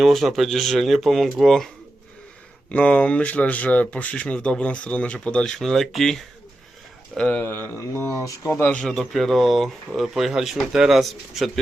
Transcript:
Nie można powiedzieć, że nie pomogło. No, myślę, że poszliśmy w dobrą stronę, że podaliśmy leki. No, szkoda, że dopiero pojechaliśmy teraz, przed